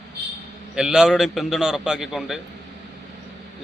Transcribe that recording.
എല്ലാവരുടെയും പിന്തുണ ഉറപ്പാക്കിക്കൊണ്ട്.